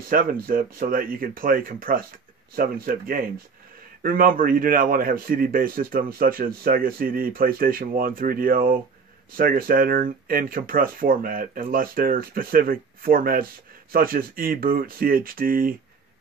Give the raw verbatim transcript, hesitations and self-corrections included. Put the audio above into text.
seven zip so that you could play compressed seven zip games. Remember, you do not want to have C D-based systems such as Sega C D, PlayStation one, three D O, Sega Saturn in compressed format unless they're specific formats such as eBoot, C H D,